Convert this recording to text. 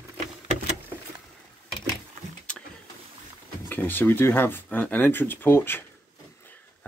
Okay, so we do have an entrance porch.